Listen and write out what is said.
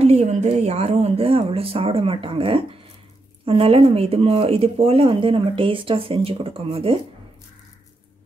பார்லியை வந்து யாரும் வந்து அவ்வளோ சாப்பிட மாட்டாங்க. அதனால் நம்ம இது போல் வந்து நம்ம டேஸ்ட்டாக செஞ்சு கொடுக்கும்போது.